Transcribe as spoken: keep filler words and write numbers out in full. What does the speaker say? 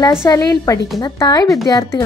കലാശാലയിൽ പഠിക്കുന്ന തായ് വിദ്യാർത്ഥികൾ.